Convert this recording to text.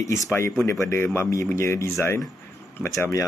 Inspire pun daripada Mummy punya design. Macam yang